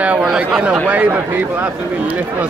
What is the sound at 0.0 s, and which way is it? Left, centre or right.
Speech, centre.